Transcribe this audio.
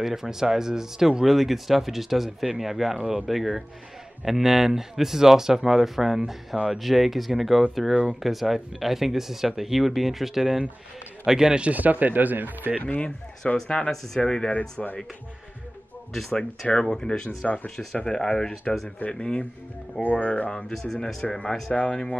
Different sizes. It's still really good stuff. It just doesn't fit me. I've gotten a little bigger. And then this is all stuff my other friend Jake is going to go through, because I think this is stuff that he would be interested in. Again, it's just stuff that doesn't fit me. So it's not necessarily that it's like just like terrible condition stuff. It's just stuff that either just doesn't fit me or just isn't necessarily my style anymore.